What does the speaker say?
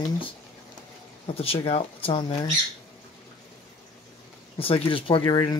Have to check out what's on there. Looks like you just plug it right into